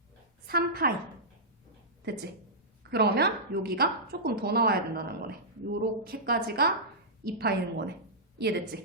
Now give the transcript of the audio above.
3파이. 됐지? 그러면 여기가 조금 더 나와야 된다는 거네. 요렇게까지가 2파이는 거네. 이해됐지?